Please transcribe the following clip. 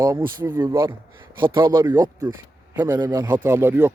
Namusludurlar, hataları yoktur. Hemen hemen hataları yok.